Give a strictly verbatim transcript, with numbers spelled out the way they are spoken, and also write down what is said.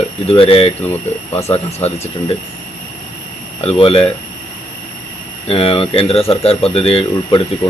ഇതുവരെയായിട്ട് നമുക്ക് പാസ്സാക്കാൻ സാധിച്ചിട്ടുണ്ട്. അതുപോലെ കേന്ദ്ര സർക്കാർ പദ്ധതികൾ ഉൾപ്പെടുത്തിക്കൊണ്ട്.